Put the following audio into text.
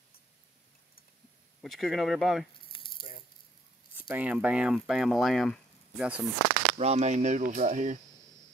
What you cooking over there, Bobby? Spam. Spam, bam, bam, a lamb. We got some ramen noodles right here.